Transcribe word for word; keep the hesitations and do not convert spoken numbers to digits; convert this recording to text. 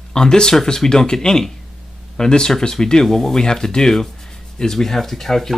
On this surface we don't get any, but on this surface we do. Well, what we have to do is we have to calculate.